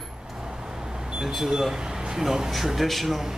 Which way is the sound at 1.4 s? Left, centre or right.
Centre.